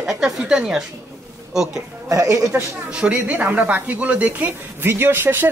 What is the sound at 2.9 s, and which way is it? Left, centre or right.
Speech, centre.